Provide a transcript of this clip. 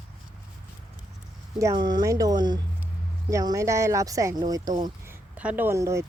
ยังไม่โดน ยังไม่ได้รับแสงโดยตรง ถ้าโดนโดย